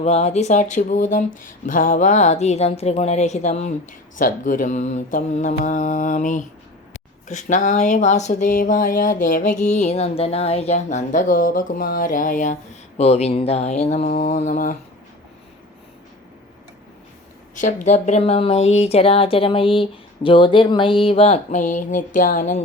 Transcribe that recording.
സർവാദിസാക്ഷിഭൂതം ഭാവാതീതം ത്രിഗുണരഹിതം സദ്ഗുരും തം നമാമി. കൃഷ്ണായ വാസുദേവായ ദേവകീനന്ദനായ ച നന്ദഗോപകുമാരായ ഗോവിന്ദായ നമോ നമഃ. ശബ്ദബ്രഹ്മമയീ ചരാചരമയീ ജ്യോതിർമയീ വാഗ്മയീ നിത്യാനന്ദ.